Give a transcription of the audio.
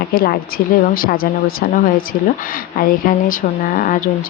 লাগছিল এবং সাজানো গোছানো হয়েছিল। আর এখানে সোনা আর।